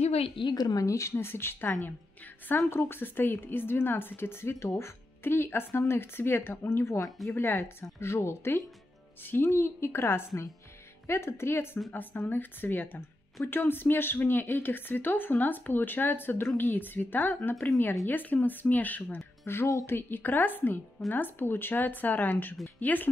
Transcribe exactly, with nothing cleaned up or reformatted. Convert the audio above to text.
И гармоничное сочетание. Сам круг состоит из двенадцати цветов. Три основных цвета у него являются желтый, синий и красный. Это три основных цвета. Путем смешивания этих цветов у нас получаются другие цвета. Например, если мы смешиваем желтый и красный, у нас получается оранжевый. Если